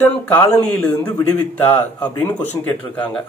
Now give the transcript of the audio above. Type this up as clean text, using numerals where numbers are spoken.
காலனியிலிருந்து விடுவித்தார் அப்படின்னு கொஸ்டின் கேட்டிருக்காங்க.